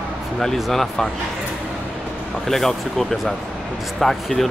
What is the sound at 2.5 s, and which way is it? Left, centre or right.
Speech, centre.